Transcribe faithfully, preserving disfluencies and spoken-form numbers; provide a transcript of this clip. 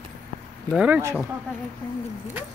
Да, Рэйчел? Сколько Рэйчел?